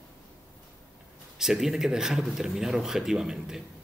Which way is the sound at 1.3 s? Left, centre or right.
Centre.